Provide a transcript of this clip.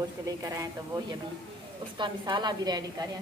गोश्त लेकर आए तो वो ही अभी उसका मसाला भी रेडी करें।